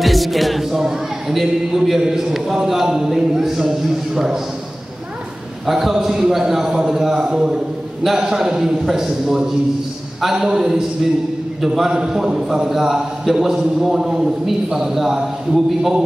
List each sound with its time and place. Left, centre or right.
0.0 s music: centre
1.8 s a man's voice: centre
5.7 s a man's voice: centre